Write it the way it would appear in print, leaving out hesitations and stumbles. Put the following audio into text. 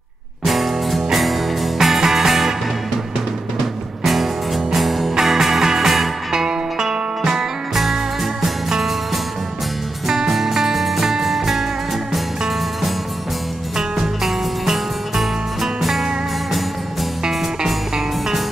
(no speech)